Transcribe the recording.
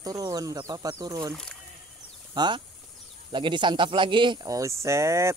Turun, nggak apa-apa turun. Hah? Lagi disantap lagi? Oh set.